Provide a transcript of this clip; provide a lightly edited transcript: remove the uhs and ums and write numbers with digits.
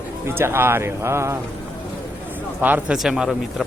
વિચાર આ રહ્યો. હા, પાર્થ છે મારો મિત્ર.